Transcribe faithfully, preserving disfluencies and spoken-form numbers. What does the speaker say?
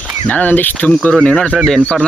ನಾನು ನಂದೀಶ್ ತುಮಕೂರು. ನೀವು ನೋಡ್ತಿರೋದು N for.